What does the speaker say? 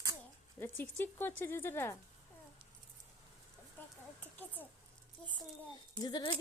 এটা চিকচিক করছে জুতোটা। জুতোটা।